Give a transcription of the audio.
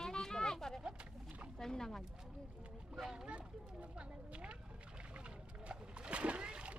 তাই নামাই।